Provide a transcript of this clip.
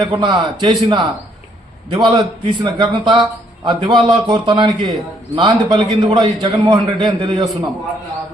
లేకుండా చేసిన దివాలా తీసిన ఘనత, ఆ దివాలా కోరుతనానికి నాంది పలికింది కూడా ఈ జగన్మోహన్ రెడ్డి అని తెలియజేస్తున్నాం.